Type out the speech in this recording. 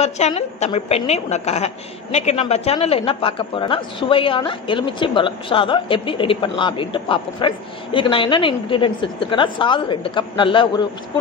Channel Tamil பெண்ணே உனக்காக. இன்றைக்கி நம்ம சேனலில் என்ன பார்க்க போகிறோன்னா, சுவையான எலுமிச்சை பழம் சாதம் எப்படி ரெடி பண்ணலாம் அப்படின்ட்டு பார்ப்போம் ஃப்ரெண்ட்ஸ். இதுக்கு நான் என்னென்ன இன்க்ரீடியன்ட்ஸ் எடுத்துருக்கேன்னா, சாதம் 2 கப், நல்லா ஒரு ஸ்பூன்.